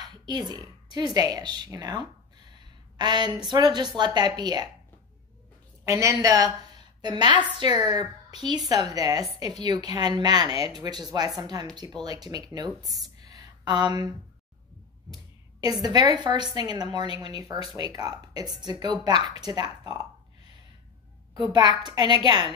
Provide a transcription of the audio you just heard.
Easy, Tuesday-ish, you know? And sort of just let that be it. And then the master piece of this, if you can manage, which is why sometimes people like to make notes, is the very first thing in the morning when you first wake up. It's to go back to that thought. Go back to, and again,